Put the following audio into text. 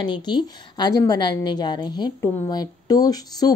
यानी कि आज हम बनाने जा रहे हैं टोमेटो सूप।